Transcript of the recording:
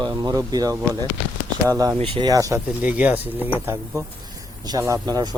মুরব্বীরাও বলে। ইনশাআল্লাহ আমি সেই আশাতে লেগে আছি, লেগে থাকবো ইনশাআল্লাহ। আপনারা।